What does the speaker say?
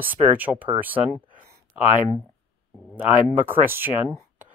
Spiritual person. I'm a Christian.